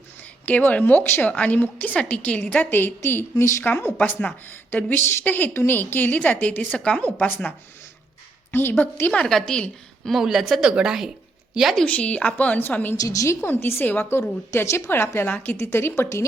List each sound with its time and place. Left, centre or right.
0.4 s a woman's voice: left
6.7 s a woman's voice: centre
7.0 s a woman's voice: left
8.8 s a woman's voice: left
9.1 s a woman's voice: centre
10.1 s speech: centre
11.9 s a woman's voice: left
13.0 s a woman's voice: left
13.4 s a woman's voice: left